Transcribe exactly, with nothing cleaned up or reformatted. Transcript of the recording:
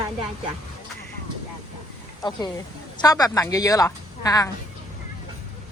ได้จ้ะ โอเค ชอบแบบหนังเยอะๆเหรอ ห้าง